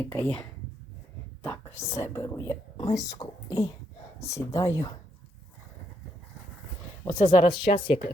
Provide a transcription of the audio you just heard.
Є. Так, все, беру я миску і сідаю. Оце зараз час, як.